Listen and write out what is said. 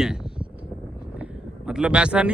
है। मतलब ऐसा नहीं।